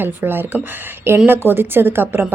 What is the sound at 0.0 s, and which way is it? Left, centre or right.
A woman's voice, right.